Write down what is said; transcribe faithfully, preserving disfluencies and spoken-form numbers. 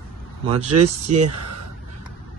Majesty.